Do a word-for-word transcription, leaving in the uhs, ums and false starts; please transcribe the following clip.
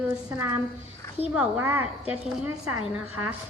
สไลม์ที่บอกว่าจะทิ้งให้ใส่นะคะ